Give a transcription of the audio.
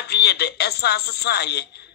Adwene yɛ dɛ ɛsan sesaeɛ.